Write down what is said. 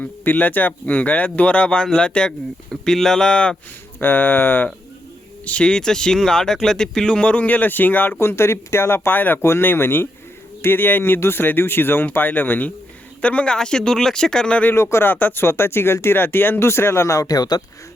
पिल्लाच्या गळ्यात दोरा बांधला, त्या पिल्लाला शेळीचं शिंग अडकलं, ते पिल्लू मरून गेलं. शिंग अडकून तरी त्याला पाहिला कोण नाही म्हणे. ते यांनी दुसऱ्या दिवशी जाऊन पाहिलं म्हणे. तर मग असे दुर्लक्ष करणारे लोक राहतात, स्वतःची गलती राहते आणि दुसऱ्याला नाव ठेवतात.